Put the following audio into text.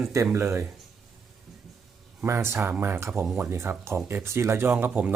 เต็มๆเลย มาช้ามากครับผมงวดนี้ครับของ FC ระยองครับผม